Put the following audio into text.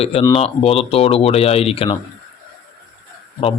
എന്ന ബോധത്തോടുകൂടെയായിരിക്കണം.